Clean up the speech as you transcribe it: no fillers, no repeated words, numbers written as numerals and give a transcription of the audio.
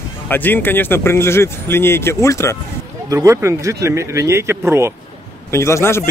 Один, конечно, принадлежит линейке Ультра, другой принадлежит линейке Pro. Но не должна же быть.